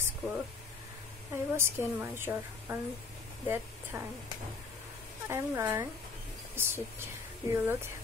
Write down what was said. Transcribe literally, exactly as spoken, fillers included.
School. I was gain mature on that time. I'm learn you look.